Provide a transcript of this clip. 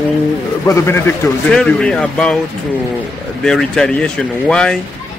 Brother Benedicto is Tell me about the retaliation. Why?